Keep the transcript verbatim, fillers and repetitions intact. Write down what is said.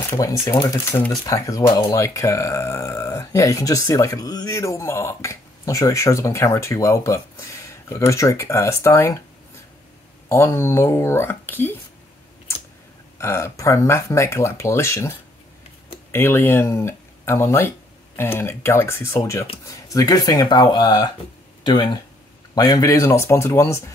Have to wait and see. I wonder if it's in this pack as well. Like, uh, yeah, you can just see like a little mark. Not sure it shows up on camera too well, but got Ghostrick uh, Stein, Onmoraki, uh, Primathmech Laplacian, Alien Ammonite, and Galaxy Soldier. So the good thing about uh, doing my own videos and not sponsored ones